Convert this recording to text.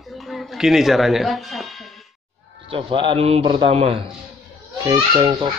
Gini caranya. Cobaan pertama, cengkok.